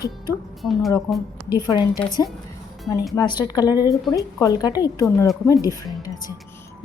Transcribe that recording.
একটু অন্যরকম ডিফারেন্ট আছে, মানে মাস্টার্ড কালারের উপরেই কলকাটা একটু অন্যরকমের ডিফারেন্ট আছে।